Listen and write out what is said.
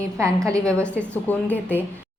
फॅनखाली व्यवस्थित सुकवून घेते.